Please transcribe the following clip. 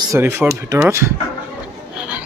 শ্বৰীফৰ ভিতৰত।